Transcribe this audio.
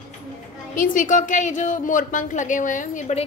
Means peacock क्या, ये जो मोरपंख लगे हुए हैं ये बड़े।